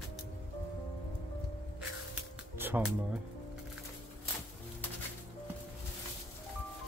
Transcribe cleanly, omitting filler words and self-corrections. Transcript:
참나.